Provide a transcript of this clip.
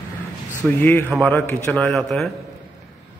सो ये हमारा किचन आ जाता है।